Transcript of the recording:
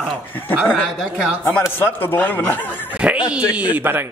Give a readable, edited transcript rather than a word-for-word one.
All right, that counts. I might have slept with one, but not. Hey, badang.